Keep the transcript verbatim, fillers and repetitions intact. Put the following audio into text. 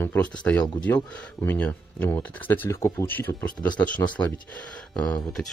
Он просто стоял, гудел у меня. Вот. Это, кстати, легко получить. Вот просто достаточно ослабить э, вот эти.